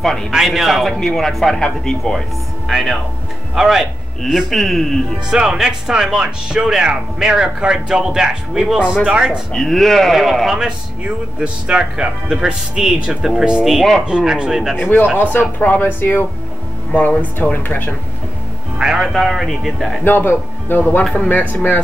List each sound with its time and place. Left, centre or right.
0.0 s speech: centre
0.3 s speech: centre
2.7 s speech: centre
5.3 s speech: centre
9.5 s speech: centre
14.0 s speech: centre
14.8 s speech: left
16.9 s speech: left
18.9 s speech: centre
20.1 s speech: left